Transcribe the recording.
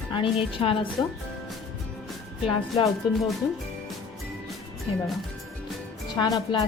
आणि हे छान असं ग्लासला अवतून भोवतून, हे बघा, छान आपला.